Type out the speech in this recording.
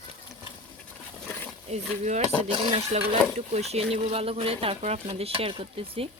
এই যে ভিউয়ার্স, এদিকে মশলাগুলো একটু কষিয়ে নিব ভালো করে, তারপর আপনাদের শেয়ার করতেছি।